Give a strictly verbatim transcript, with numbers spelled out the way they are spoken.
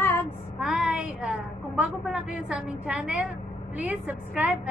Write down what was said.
Hi! Uh, kung bago pa lang kayo sa aming channel, please subscribe.